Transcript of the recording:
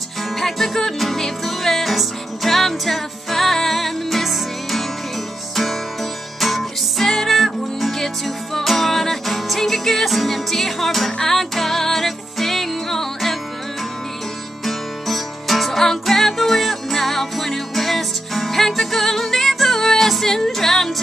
Pack the good and leave the rest, and drive until I find the missing piece. You said I wouldn't get too far on a tank of gas and empty heart, but I got everything I'll ever need. So I'll grab the wheel and I'll point it west, pack the good and leave the rest, and drive until